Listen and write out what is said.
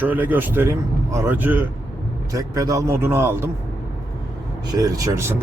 Şöyle göstereyim. Aracı tek pedal moduna aldım. Şehir içerisinde.